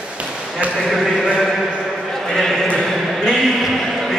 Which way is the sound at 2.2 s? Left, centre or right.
Centre.